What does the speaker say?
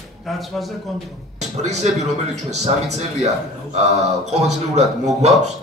დაცვაზე კონტროლი. პრიზები, რომელიც ჩვენ 3 წელია ყოველწლიურად მოგვაქვს.